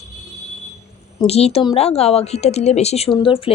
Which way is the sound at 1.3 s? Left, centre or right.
Left.